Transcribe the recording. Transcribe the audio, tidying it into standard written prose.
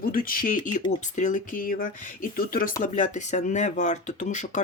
Будуть ще і обстріли Києва, і тут розслаблятися не варто, тому що